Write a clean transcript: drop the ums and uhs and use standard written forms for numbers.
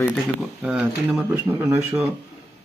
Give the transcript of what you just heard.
এটাকে 3 নম্বর প্রশ্ন হলো 900।